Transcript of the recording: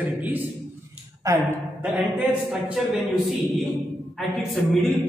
It is, and the entire structure, when you see at its middle